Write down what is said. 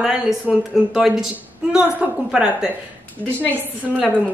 Bananele sunt în toi, deci non-stop cumpărate. Deci nu există să nu le avem în